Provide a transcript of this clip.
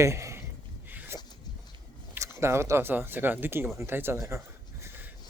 나갔다 와서 제가 느낀 게 많다 했잖아요.